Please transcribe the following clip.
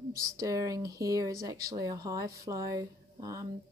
Stirring here is actually a high flow.